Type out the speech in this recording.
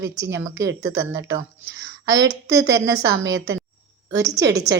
വെച്ച് നമുക്ക് എടുത്ത് തന്നിട്ടോ. ആ എടുത്ത് തരുന്ന സമയത്ത് ഒരു ചെടിച്ചട്ടി.